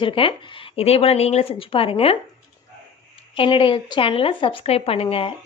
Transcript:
செஞ்சுருக்கேன். இதே போல் நீங்களும் செஞ்சு பாருங்கள். என்னுடைய சேனலை சப்ஸ்கிரைப் பண்ணுங்கள்.